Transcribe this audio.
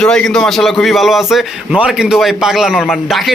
জোড়াই কিন্তু মাশাআল্লাহ খুবই ভালো আছে। নর কিন্তু ভাই পাগলা নর, মানে ডাকে।